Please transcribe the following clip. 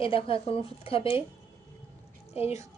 এ দেখো এখন ওষুধ খাবে, এই ওষুধ।